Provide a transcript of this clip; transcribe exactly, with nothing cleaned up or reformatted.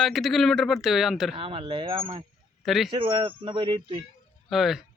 किती किलोमीटर पडते होय अंतर? आम्हाला लय लांब आहे. तरी? शिरवाळातनं बैल येतोय. होय.